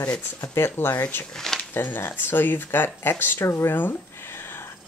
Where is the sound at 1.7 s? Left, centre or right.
Left.